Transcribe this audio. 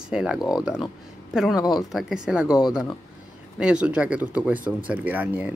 Se la godano, per una volta che se la godano. Ma io so già che tutto questo non servirà a niente.